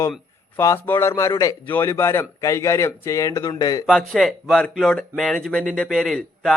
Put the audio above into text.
Fast ബോളർമാരുടെ ജോലിഭാരം കൈകാര്യം ചെയ്യേണ്ടതുണ്ട്. പക്ഷേ വർക്ക് ലോഡ് മാനേജ്മെന്റിന്റെ പേരിൽ.